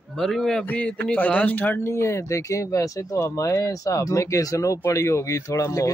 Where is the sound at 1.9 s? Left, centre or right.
Left.